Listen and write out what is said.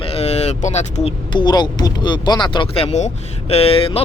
Ponad rok temu. No.